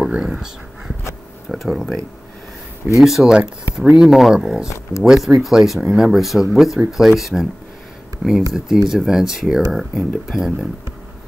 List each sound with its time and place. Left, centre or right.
0.0 s a sound: centre
1.5 s speech: centre
3.0 s speech: centre
4.6 s speech: left
5.0 s speech: centre